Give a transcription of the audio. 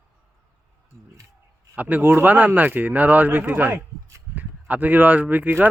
আপনি গুড় বানান নাকি না রস বিক্রি করেন? আপনি কি রস বিক্রি করেন?